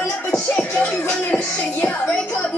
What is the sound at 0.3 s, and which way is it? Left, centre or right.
Music, left.